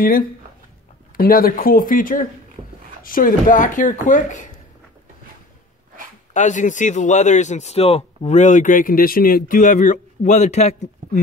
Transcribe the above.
Another cool feature. Show you the back here quick. As you can see, the leather is in still really great condition. You do have your WeatherTech